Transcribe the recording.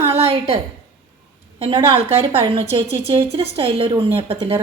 നാളായിട്ട് എന്നോട് ആൾക്കാർ പറയുന്നു, ചേച്ചിയുടെ സ്റ്റൈലിലൊരു ഉണ്ണിയപ്പത്തിന്റെ.